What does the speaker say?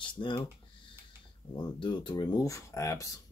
Now I'm going to do to remove apps.